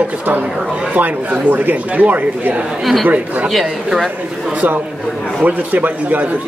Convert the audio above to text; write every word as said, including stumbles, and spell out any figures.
Focused on finals and more the game, because you are here to get a degree, correct? Yeah, correct. So, what does it say about you guys that